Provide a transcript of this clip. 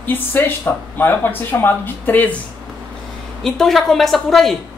E sexta maior pode ser chamado de 13. Então já começa por aí.